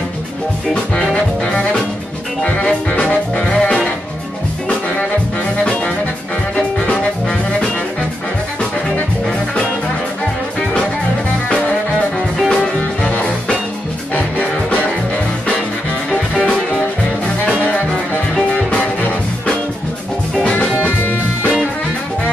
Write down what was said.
(no speech)